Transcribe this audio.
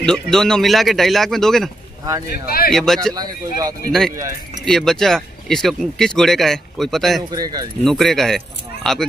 दोनों मिला के 2.5 लाख में दोगे ना? हाँ जी, हाँ। ये बच्चा कोई बात नहीं, ये बच्चा इसका किस घोड़े का है कोई पता है? नुकरे का। नुकरे का है। आपके।